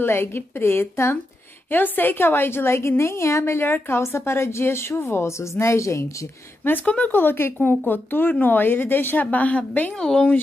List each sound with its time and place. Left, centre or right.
0.0 s a woman's voice: left
6.6 s a woman's voice: left; by 10.3 s centre